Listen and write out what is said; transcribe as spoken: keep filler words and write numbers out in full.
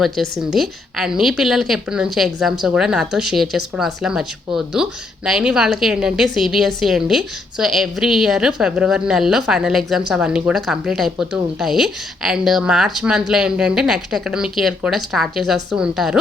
వచ్చేసింది. అండ్ మీ పిల్లలకి ఎప్పటి నుంచి ఎగ్జామ్స్ కూడా నాతో షేర్ చేసుకోవడం అసలు మర్చిపోవద్దు. నైని వాళ్ళకి ఏంటంటే సిబిఎస్సి అండి. So every year ఫిబ్రవరి నెలలో ఫైనల్ ఎగ్జామ్స్ అవన్నీ కూడా కంప్లీట్ అయిపోతూ ఉంటాయి. అండ్ మార్చ్ మంత్లో ఏంటంటే next academic year కూడా స్టార్ట్ చేసేస్తూ ఉంటారు.